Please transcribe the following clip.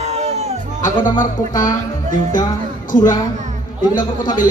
আগত আমাৰ ককা দেউতা খুৰা এইবিলাকৰ কথা বেলেগ।